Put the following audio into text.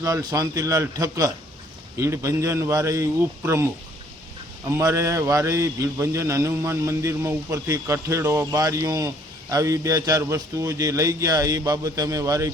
લાલ શાંતિલાલ ઠક્કર, ભીડભંજન વારઈ ઉપપ્રમુખ. અમારે વારઈ ભીડભંજન હનુમાન મંદિરમાં ઉપરથી કઠેડો, બારીયું, આવી બે ચાર વસ્તુઓ જે લઈ ગયા એ બાબતે અમે વારઈ.